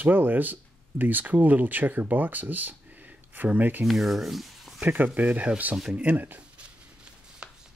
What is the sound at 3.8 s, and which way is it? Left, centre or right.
Speech, centre.